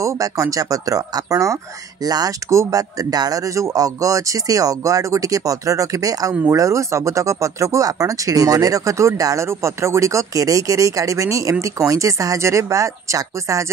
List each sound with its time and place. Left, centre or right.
0.0 s speech: right
2.0 s speech: right